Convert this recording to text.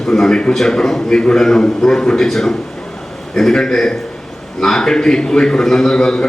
ఎక్కువ చెప్పను, మీకు కూడా బోర్ కొట్టించను. ఎందుకంటే నాకంటే ఎక్కువ ఇక్కడ ఉన్నందువల్ల.